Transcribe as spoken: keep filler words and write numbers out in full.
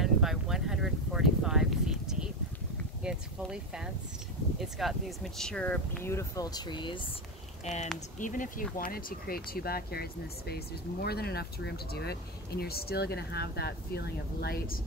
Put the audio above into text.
By one hundred forty-five feet deep. It's fully fenced. It's got these mature, beautiful trees. And even if you wanted to create two backyards in this space, there's more than enough room to do it. And you're still gonna have that feeling of light.